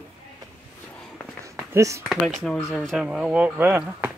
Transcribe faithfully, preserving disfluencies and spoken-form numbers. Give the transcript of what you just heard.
This makes noise every time I walk by.